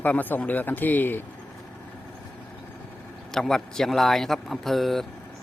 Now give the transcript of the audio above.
ก็มาส่งเรือกันที่ จังหวัดเชียงรายนะครับอำเภอ